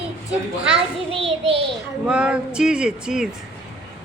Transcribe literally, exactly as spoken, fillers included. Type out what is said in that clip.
भाजी रे. मग चीज आहे, चीज.